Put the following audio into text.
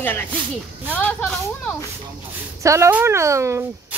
No, solo uno. Solo uno, don.